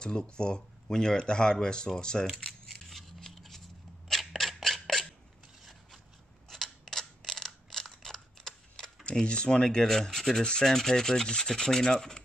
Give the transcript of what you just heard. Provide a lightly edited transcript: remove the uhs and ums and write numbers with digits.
To look for when you're at the hardware store. So you just want to get a bit of sandpaper just to clean up.